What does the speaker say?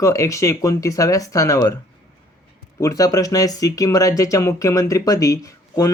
129व्या स्थानावर. पुढचा प्रश्न आहे, सिक्कीम राज्याच्या मुख्यमंत्रीपदी कोण?